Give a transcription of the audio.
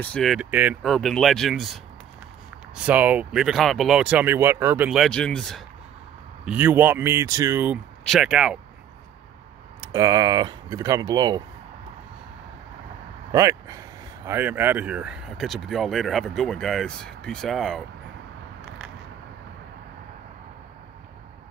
Interested in urban legends. So leave a comment below. Tell me what urban legends you want me to check out. Leave a comment below. All right. I am out of here. I'll catch up with y'all later. Have a good one, guys. Peace out.